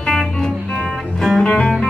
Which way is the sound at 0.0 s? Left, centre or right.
Centre.